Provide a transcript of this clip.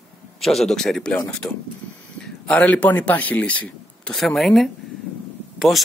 Ποιος δεν το ξέρει πλέον αυτό; Άρα λοιπόν υπάρχει λύση. Το θέμα είναι πόσο